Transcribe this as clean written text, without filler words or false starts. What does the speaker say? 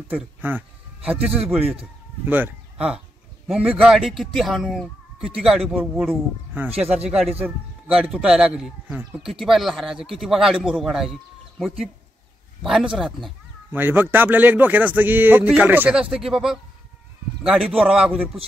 तर हातीच बळ येतं. हा, मग मी गाडी किती हाणू, किती गाडी ओढू, शेजारची गाडीचं गाडी तुटायला लागली, मग किती बायला हारायचं, किती गाडी बरोबर वाढायची, मग ती भानच राहत नाही. म्हणजे फक्त आपल्याला एक डोक्यात असतं की निकाल रेषा. फक्त एक डोक्यात असतं की बाबा गाडी दोरावा अगोदर.